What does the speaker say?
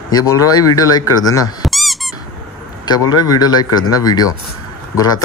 ये बोल रहा है भाई वीडियो लाइक कर देना। क्या बोल रहा है? वीडियो लाइक कर देना, वीडियो गुर्राता।